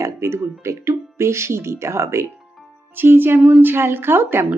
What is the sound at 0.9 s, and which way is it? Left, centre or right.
Speech, right.